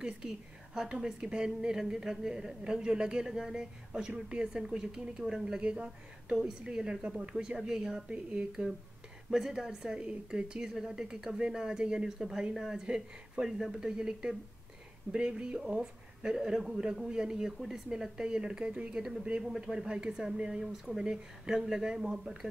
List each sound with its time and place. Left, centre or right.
0.7 s speech: centre
8.1 s speech: right
9.3 s speech: centre
18.9 s speech: centre